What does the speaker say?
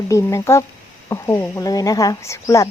ดินมันก็โอ้โหเลยนะคะกุหลาบ